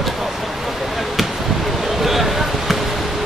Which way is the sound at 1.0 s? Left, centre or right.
Centre.